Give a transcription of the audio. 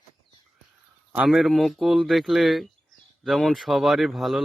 আমের মুকুল দেখলে যেমন সবারই ভালো।